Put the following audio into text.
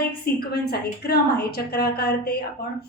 एक सिक्वेन्स आहे, क्रम आहे, चक्राकार ते आपण.